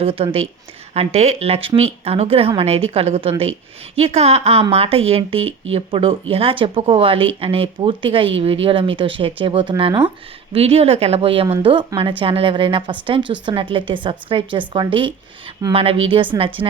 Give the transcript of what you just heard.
జరుగుతుంది. అంటే లక్ష్మి అనుగ్రహం అనేది కలుగుతుంది. ఇక ఆ మాట ఏంటి, ఎప్పుడు, ఎలా చెప్పుకోవాలి అనే పూర్తిగా ఈ వీడియోలో మీతో షేర్ చేయబోతున్నాను. వీడియోలోకి వెళ్ళబోయే ముందు మన ఛానల్ ఎవరైనా ఫస్ట్ టైం చూస్తున్నట్లయితే సబ్స్క్రైబ్ చేసుకోండి. మన వీడియోస్ నచ్చిన